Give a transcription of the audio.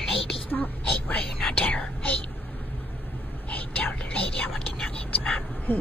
Lady. Stop. Hey, why you not tell her? Hey. Hey, tell the lady I want the nuggets, Mom. Hey.